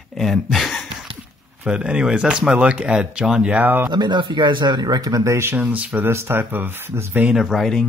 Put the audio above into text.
And but anyways, that's my look at John Yau. Let me know if you guys have any recommendations for this type of, this vein of writing.